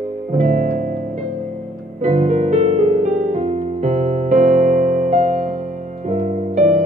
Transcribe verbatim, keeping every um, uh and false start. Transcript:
(no speech)